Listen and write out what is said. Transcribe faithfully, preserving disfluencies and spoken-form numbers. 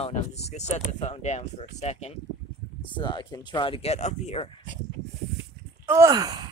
I'm just gonna set the phone down for a second so I can try to get up here. Ugh.